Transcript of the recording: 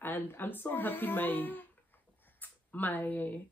And I'm so happy my